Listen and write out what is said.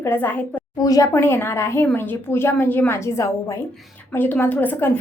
इकडेच आहेत. पूजा पण येणार आहे, म्हणजे पूजा म्हणजे माझी जाऊबाई. म्हणजे तुम्हाला थोडंसं.